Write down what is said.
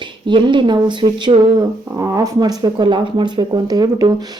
ಎಲ್ಲಿ ನಾವು switch of ಮಾಡಿಸ್ಬೇಕು ಅಲ್ಲಿ ಆಫ್ ಮಾಡಿಸ್ಬೇಕು ಅಂತ ಹೇಳ್ಬಿಟ್ಟು.